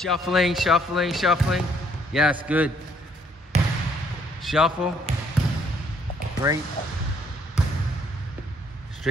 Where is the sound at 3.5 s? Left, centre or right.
Right.